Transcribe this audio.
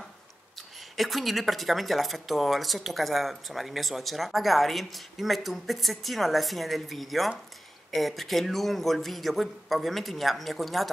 E quindi lui praticamente l'ha fatto sotto casa, insomma, di mia suocera. Magari vi metto un pezzettino alla fine del video, perché è lungo il video, poi ovviamente mia cognata.